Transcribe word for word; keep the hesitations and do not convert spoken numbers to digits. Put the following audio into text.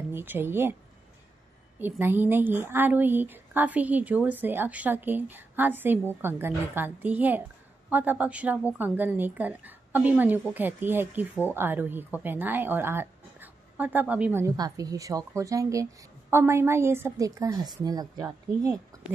करनी चाहिए। इतना ही नहीं, आरोही काफ़ी ही जोर से अक्षरा के हाथ से वो कंगन निकालती है और तब अक्षरा वो कंगन लेकर अभिमन्यु को कहती है कि वो आरोही को पहनाए और आ, और तब अभिमन्यु काफ़ी ही शौक हो जाएंगे और महिमा ये सब देखकर हंसने लग जाती है।